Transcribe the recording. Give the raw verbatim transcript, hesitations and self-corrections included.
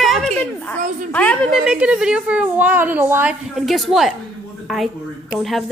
I haven't been, I haven't been making a video for a while. I don't know why. And guess what? I don't have the.